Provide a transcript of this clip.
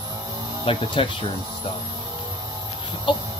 Like the texture and stuff. Oh!